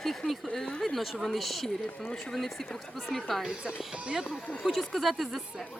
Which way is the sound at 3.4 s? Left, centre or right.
Right.